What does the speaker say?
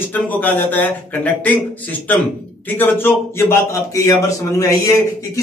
System को कहा जाता है कंडक्टिंग सिस्टम। ठीक है बच्चों, ये बात आपके यहाँ पर समझ में आई है कि किस